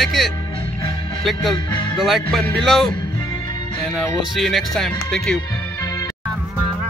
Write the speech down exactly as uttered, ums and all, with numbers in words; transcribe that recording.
Like it, click the, the like button below, and uh, we'll see you next time. Thank you.